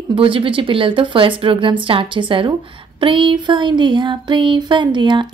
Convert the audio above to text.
బుజ్జి బుజ్జి పిల్లలతో first programme start చేశారు. Pray for India, pray for India.